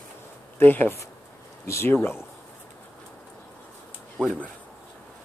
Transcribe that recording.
They have zero. Wait a minute.